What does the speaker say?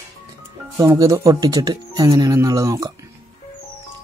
അപ്പോൾ നമുക്കിത് ഒട്ടിച്ചിട്ട് എങ്ങനെയാണെന്നുള്ളത് നോക്കാം.